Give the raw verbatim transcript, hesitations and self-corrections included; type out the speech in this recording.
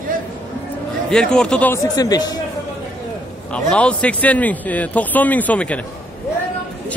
Берки ортодогу сексен беш. А мынау сексен миң, токсон миң сом экен.